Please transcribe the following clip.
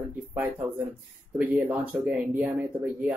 75,000। तो भाई ये लॉन्च हो गया इंडिया में। तो भाई ये।